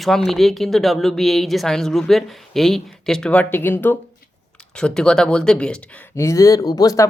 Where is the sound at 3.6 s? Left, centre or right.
Left.